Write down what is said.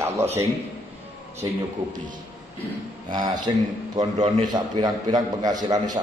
Allah sing nyukupi. Nah, sing bondone sak pirang-pirang, penghasilane sak.